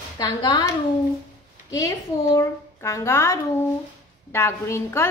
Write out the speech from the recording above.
Kangaroo. K for kangaroo. Dark green color.